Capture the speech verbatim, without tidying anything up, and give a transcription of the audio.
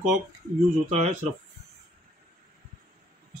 Kock use होता है सिर्फ।